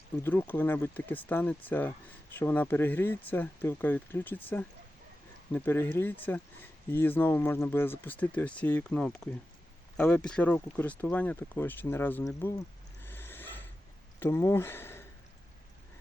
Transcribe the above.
Вдруг коли-небудь таке станеться, що вона перегріється, пилка відключиться, не перегріється, її знову можна буде запустити ось цією кнопкою. Але після року користування такого ще ні разу не було. Тому.